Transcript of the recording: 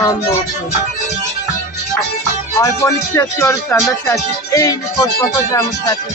And olsun. iPhone XS görürsən də çəkir. Eyni toşbata cəmi çəkir.